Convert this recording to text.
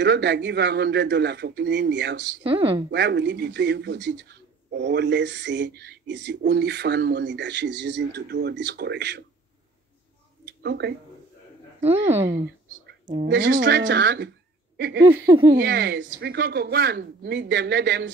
Rhoda give her $100 for cleaning the house. Why will he be paying for it? Or let's say it's the only fan money that she's using to do all this correction. Okay. They should stretch her hand. Yes, Ricoco, go and meet them. Let them.